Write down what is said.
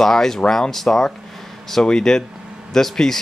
Size round stock. So we did this piece.